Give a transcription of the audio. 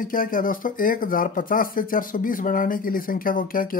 क्या किया दोस्तों, 1050 से 420 बनाने के लिए संख्या को क्या किया?